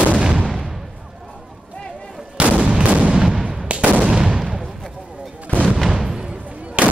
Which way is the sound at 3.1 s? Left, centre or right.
Centre.